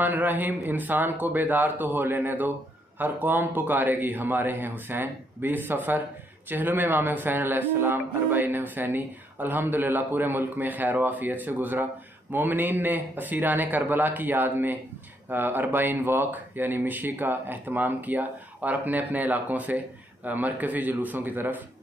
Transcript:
रहीम, इंसान को बेदार तो हो लेने दो, हर कौम पुकारेगी हमारे हैं हुसैन। 20 सफ़र चेहलुम इमाम हुसैन अलैहिस्सलाम अरबाईन हुसैनी अल्हम्दुलिल्लाह पूरे मुल्क में खैर व आफ़ियत से गुज़रा। मोमिनीन ने असीरान करबला की याद में अरबाईन वॉक यानी मिशी का अहतमाम किया और अपने अपने इलाकों से मरकज़ी जुलूसों की तरफ।